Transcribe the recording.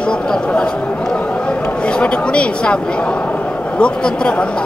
लोकतन्त्रमा छौँ। यसबाट कुनै हिसाबले लोकतन्त्रभन्दा।